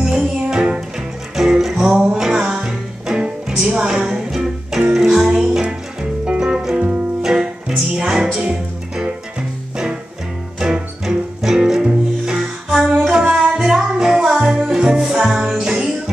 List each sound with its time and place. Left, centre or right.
0.0 s music: centre
10.6 s music: centre